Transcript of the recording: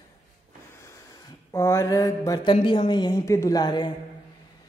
और बर्तन भी हमें यहीं पे धुला रहे हैं।